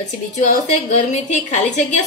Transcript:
પછી બીજું આવશે, ગરમીથી ખાલી જગ્યા.